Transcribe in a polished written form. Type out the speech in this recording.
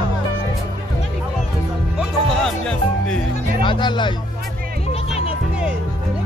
Ata live.